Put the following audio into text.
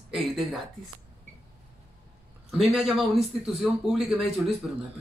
e ir de gratis. A mí me ha llamado una institución pública y me ha dicho: Luis, pero no hay